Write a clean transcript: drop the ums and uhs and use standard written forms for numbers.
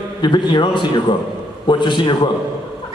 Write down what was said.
You're picking your own senior quote. What's your senior quote?